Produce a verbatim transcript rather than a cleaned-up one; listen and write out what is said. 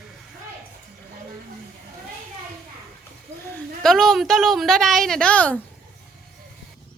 ตัวลุ่มตัวลุ่มเด้อใดน่ะเด้อ.